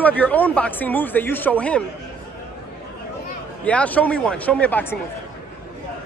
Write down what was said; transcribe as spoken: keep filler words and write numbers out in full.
Have your own boxing moves that you show him. Yeah, show me one. Show me a boxing move.